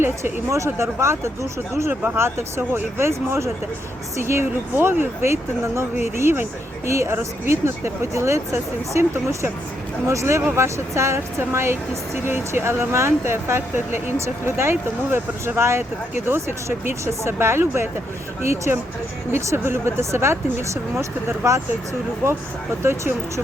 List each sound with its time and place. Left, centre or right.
0.0 s speech: right
3.1 s speech: right
22.8 s speech: right